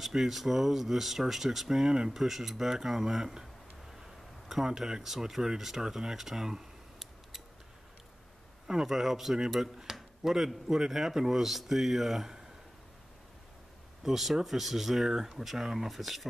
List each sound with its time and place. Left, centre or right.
0.1 s speech: centre
1.7 s speech: right
2.0 s speech: centre
4.6 s speech: centre
8.8 s speech: centre
11.4 s speech: centre
14.0 s speech: centre